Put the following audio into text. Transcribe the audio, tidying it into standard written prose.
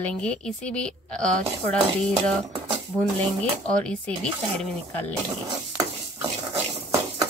लेंगे। इसे भी थोड़ा देर भून लेंगे और इसे भी साइड में निकाल लेंगे।